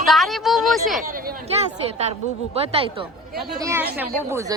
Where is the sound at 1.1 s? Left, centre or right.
Right.